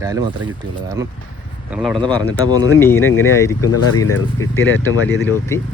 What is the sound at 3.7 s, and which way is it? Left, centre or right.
Speech, left.